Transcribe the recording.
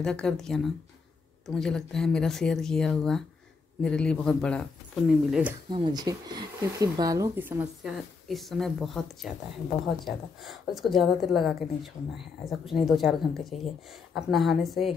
कर दिया ना, तो मुझे लगता है मेरा शेयर किया हुआ मेरे लिए बहुत बड़ा पुण्य मिलेगा मुझे, क्योंकि बालों की समस्या इस समय बहुत ज़्यादा है, बहुत ज़्यादा। और इसको ज़्यादा देर लगा के नहीं छोड़ना है, ऐसा कुछ नहीं 2-4 घंटे चाहिए। आप नहाने से।